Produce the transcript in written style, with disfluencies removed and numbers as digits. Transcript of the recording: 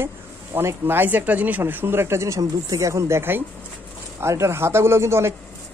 অনেক নাইস একটা জিনিস, অনেক সুন্দর একটা জিনিস। আমি দূর থেকে এখন দেখাই। আর এটার হাতাগুলো কিন্তু অনেক।